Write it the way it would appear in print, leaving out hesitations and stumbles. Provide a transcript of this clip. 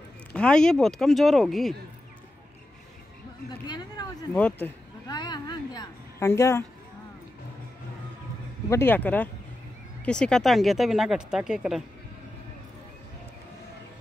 हाँ, ये बहुत कमजोर होगी। बहुत। हंग्या। बढ़िया करा, किसी का तो हंगे तो बिना घटता, के करा।